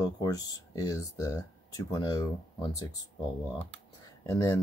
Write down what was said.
Of course, is the 2.016 blah blah. And then